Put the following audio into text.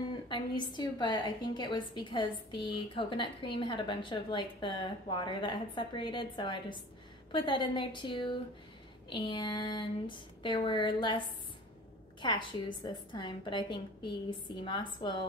I'm used to, but I think it was because the coconut cream had a bunch of like the water that had separated, so I just put that in there too. And there were less cashews this time, but I think the sea moss will